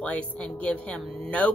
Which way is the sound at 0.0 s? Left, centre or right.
Centre.